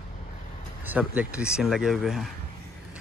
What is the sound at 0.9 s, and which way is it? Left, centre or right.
Speech, centre.